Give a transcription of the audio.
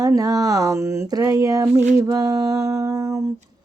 త్రయమివ.